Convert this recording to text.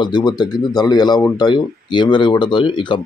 దిగుమతి తగ్గింది. ధరలు ఎలా ఉంటాయో, ఏం వెనకబడతాయో ఇక.